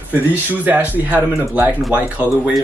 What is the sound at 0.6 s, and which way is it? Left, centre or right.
Speech, right.